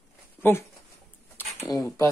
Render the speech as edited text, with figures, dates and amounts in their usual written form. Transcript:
Bon, on passe.